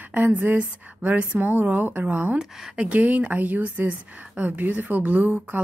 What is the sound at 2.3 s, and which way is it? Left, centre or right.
Speech, centre.